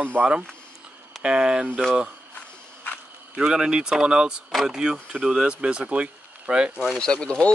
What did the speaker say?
On the bottom, and you're gonna need someone else with you to do this, basically, right? Line this up with the hole.